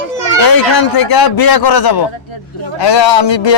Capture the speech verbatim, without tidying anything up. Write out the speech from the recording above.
এইখান থেকে বিয়ে করে যাব। আমি বিয়ে।